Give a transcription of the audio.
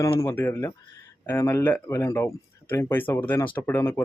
പറഞ്ഞിട്ട് കാര്യമില്ല, നല്ല വില ഉണ്ടാവും. അത്രയും പൈസ വെറുതെ നഷ്ടപ്പെടുക എന്നൊക്കെ.